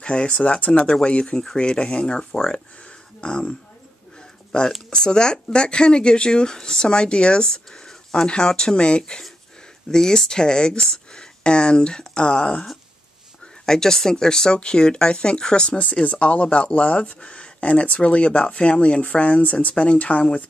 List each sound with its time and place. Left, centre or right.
0.0 s speech: left
4.5 s speech: left
13.7 s speech: centre
15.8 s speech: left